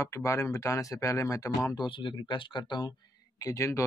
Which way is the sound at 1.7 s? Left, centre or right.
Left.